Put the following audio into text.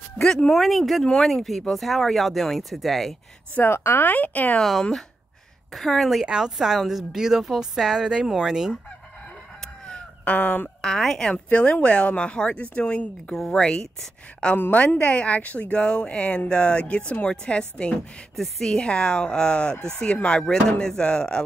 Good morning, peoples. How are y'all doing today? So I am currently outside on this beautiful Saturday morning. I am feeling well. My heart is doing great. Monday, I actually go and get some more testing to see if my rhythm is a